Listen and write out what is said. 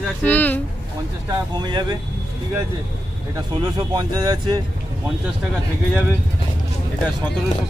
আছে, 50 টাকা কমে যাবে, ঠিক আছে। এটা 1650 আছে, 50 টাকা থেকে যাবে। এটা 1700।